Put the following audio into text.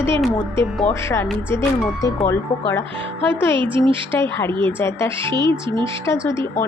মধ্যে বসা, নিজেদের মধ্যে গল্প করা, হয়তো এই জিনিসটাই হারিয়ে যায়। তা সেই জিনিসটা যদি।